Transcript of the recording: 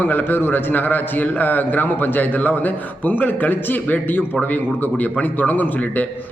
பேரூராட்சி, நகராட்சிகள், கிராம பஞ்சாயத்தெல்லாம் வந்து பொங்கல் கழித்து வேட்டியும் புடவையும் கொடுக்கக்கூடிய பணி தொடங்கும்னு சொல்லிட்டு.